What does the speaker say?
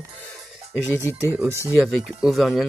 Et j'ai hésité aussi avec Hovernyan.